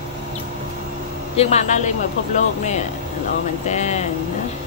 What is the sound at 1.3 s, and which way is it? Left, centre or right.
Speech, left.